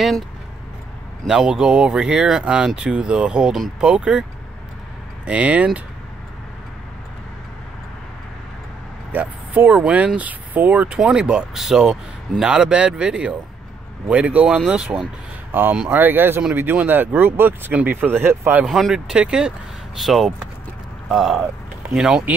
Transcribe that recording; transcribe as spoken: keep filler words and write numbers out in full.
And now we'll go over here onto the Hold'em Poker and got four wins for twenty bucks. So not a bad video. Way to go on this one. Um, all right, guys, I'm gonna be doing that group book. It's gonna be for the Hit five hundred ticket. So, uh, you know,